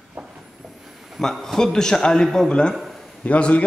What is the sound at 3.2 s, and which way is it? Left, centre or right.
Speech, left.